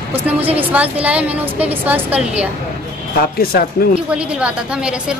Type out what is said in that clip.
उसने मुझे विश्वास दिलाया, मैंने उस पर विश्वास कर लिया। आपके साथ में गोली दिलवाता था मेरे से।